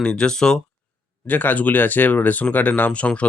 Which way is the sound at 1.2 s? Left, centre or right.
Left.